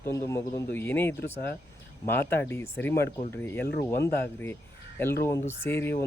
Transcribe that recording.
ಮತ್ತೊಂದು ಮಗದೊಂದು ಏನೇ ಇದ್ದರೂ ಸಹ ಮಾತಾಡಿ ಸರಿ ಮಾಡಿಕೊಳ್ಳ್ರಿ. ಎಲ್ಲರೂ ಒಂದಾಗ್ರಿ, ಎಲ್ಲರೂ ಒಂದು ಸೇರಿ.